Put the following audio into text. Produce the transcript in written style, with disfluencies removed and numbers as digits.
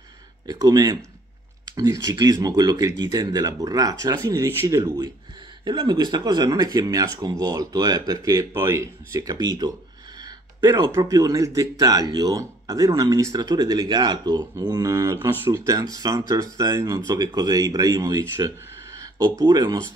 È come nel ciclismo quello che gli tende la borraccia, alla fine decide lui. E allora questa cosa non è che mi ha sconvolto, perché poi si è capito, però proprio nel dettaglio avere un amministratore delegato, un consultant Funterstein, non so che cos'è Ibrahimovic, oppure uno